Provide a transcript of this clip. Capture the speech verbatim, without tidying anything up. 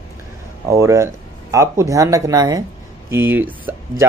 और आपको ध्यान रखना है कि।